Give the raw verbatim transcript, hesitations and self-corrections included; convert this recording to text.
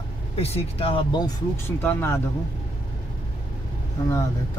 Pensei que tava bom o fluxo, não tá nada, viu? Tá nada, tá.